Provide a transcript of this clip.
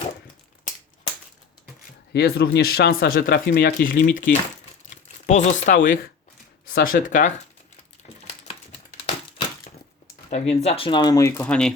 Jest również szansa, że trafimy jakieś limitki w pozostałych saszetkach. Tak więc zaczynamy, moi kochani.